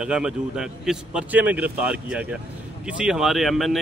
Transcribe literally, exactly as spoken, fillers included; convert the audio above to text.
जगह मौजूद हैं, किस पर्चे में गिरफ़्तार किया गया, किसी हमारे M N A.